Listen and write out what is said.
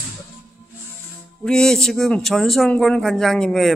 우리 지금 전성곤 관장님의